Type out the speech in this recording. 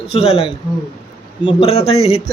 सुजायला लागले. हो. मग परत आता हे.